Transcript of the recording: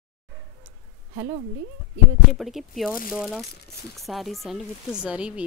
Hello అండి, ఇవి వచ్చేప్పటికి ప్యూర్ డోలా సిల్క్ శారీస్ అండి, విత్ జరీ.